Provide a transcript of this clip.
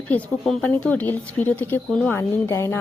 Facebook company তো reels video থেকে কোনো আর্নিং দেয় না।